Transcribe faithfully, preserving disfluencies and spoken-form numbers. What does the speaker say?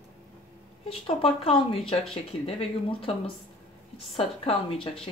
Hiç topak kalmayacak şekilde ve yumurtamız hiç sarı kalmayacak şekilde.